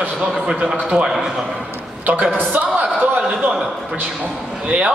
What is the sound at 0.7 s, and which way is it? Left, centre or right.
Speech, centre.